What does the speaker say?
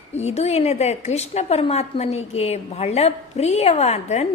ಇದು ಏನದ, ಕೃಷ್ಣ ಪರಮಾತ್ಮನಿಗೆ ಬಹಳ ಪ್ರಿಯವಾದ.